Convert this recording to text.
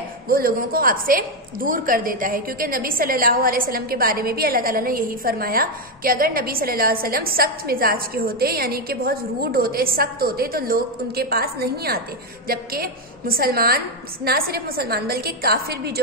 वो लोगों को आपसे दूर कर देता है। क्योंकि नबी सल्लल्लाहु अलैहि वसल्लम के बारे में भी अल्लाह ताला ने यही फरमाया कि अगर नबी सल्लल्लाहु अलैहि वसल्लम सख्त मिजाज के होते, यानी कि बहुत रूड होते, सख्त होते, तो लोग उनके पास नहीं आते। जबकि मुसलमान, ना सिर्फ मुसलमान बल्कि काफिर भी जो।